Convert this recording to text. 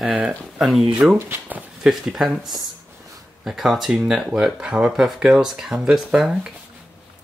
Unusual, 50 pence, a Cartoon Network Powerpuff Girls canvas bag.